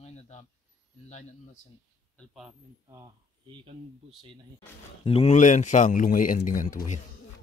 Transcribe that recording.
Ngaina dam, inlainatna sin Lalpa, hi kan buotsaina hi. Lunglen tlang lung ei en ding an tu hin.